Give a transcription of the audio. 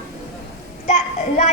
त्या.